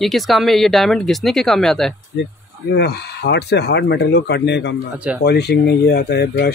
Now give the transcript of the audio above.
ये किस काम में, ये डायमंड घिसने के काम में आता है? ये हार्ड से हार्ड मेटल को काटने के काम में। अच्छा। पॉलिशिंग में ये आता है, ब्रश।